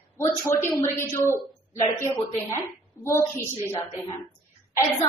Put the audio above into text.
वो छोटी उम्र के जो लड़के होते हैं वो खींच ले जाते हैं।